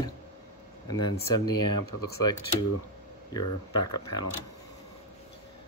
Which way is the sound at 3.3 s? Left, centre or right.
Centre.